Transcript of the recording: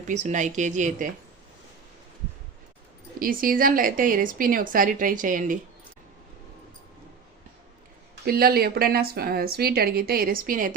Rupees ఉన్నాయి KG అయితే. ఈ సీజన్లో అయితే ఈ రెసిపీని ఒకసారి ట్రై చేయండి. పిల్లలు ఎప్పుడైనా స్వీట్ అడిగితే ఈ రెసిపీని అయితే.